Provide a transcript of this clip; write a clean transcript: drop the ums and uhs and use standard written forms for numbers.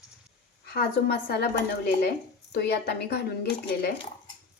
हा जो मसाला बनवलेला आहे तो यात आम्ही घालून घेतलेला आहे.